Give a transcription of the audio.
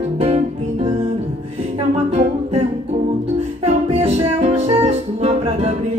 Pingando. É uma conta, é um conto, é um peixe, é um gesto, uma prata brilhante.